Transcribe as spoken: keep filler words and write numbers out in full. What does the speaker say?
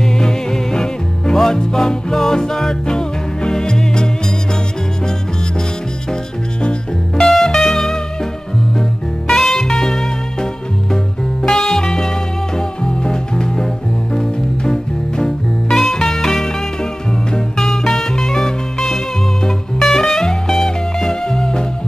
But come closer to me.